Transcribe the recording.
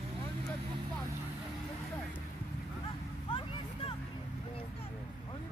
Oni we dwóch walczą. We trzech. On jest dobry. On jest dobry. Oni